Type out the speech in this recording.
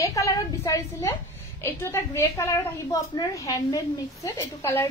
Grey কালাৰত বিচাৰিছিলে, এইটো এটা গ্ৰে কালাৰত আহিব আপোনাৰ হেণ্ডমেড মিক্সেট। এইটো কালাৰ।